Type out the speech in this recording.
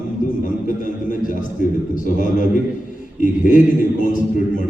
ನಮ್ದು ನಮ್ಮ ಕತೆ ಅಂತಲೇ ಜಾಸ್ತಿ ಇರುತ್ತೆ. ಸೊ ಹಾಗಾಗಿ ಈಗ ಹೇಗೆ ನೀವು ಕಾನ್ಸಂಟ್ರೇಟ್ ಮಾಡಿ.